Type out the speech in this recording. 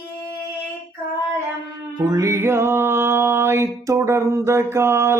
காலம். புள்ளியாய்த் தொடர்ந்த காலம்.